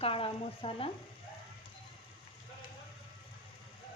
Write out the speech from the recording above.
काळा मसाला.